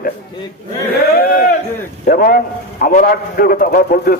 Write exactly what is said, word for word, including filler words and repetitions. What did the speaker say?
এবং আমার এক কথা বলতে।